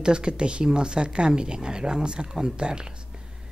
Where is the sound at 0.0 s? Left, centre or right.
Centre.